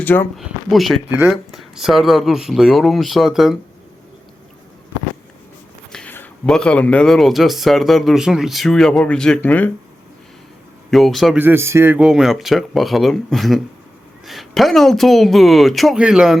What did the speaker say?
Bu şekilde Serdar Dursun da yorulmuş zaten. Bakalım neler olacak. Serdar Dursun Siu yapabilecek mi? Yoksa bize CSGO mu yapacak? Bakalım. Penaltı oldu. Çok iyi lan.